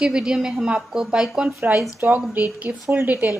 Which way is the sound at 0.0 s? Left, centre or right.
Centre.